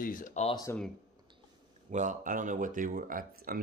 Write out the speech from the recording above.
These awesome, well, I don't know what they were. I'm